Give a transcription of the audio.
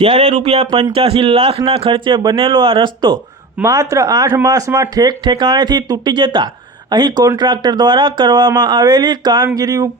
ત્યારે રૂપિયા 85 લાખના ખર્ચે બનેલો આ રસ્તો માત્ર 8 માસમાં ઠેક ઠેકાણેથી તૂટી જતા અહીં કોન્ટ્રાક્ટર દ્વારા કરવામાં આવેલી કામગીરી.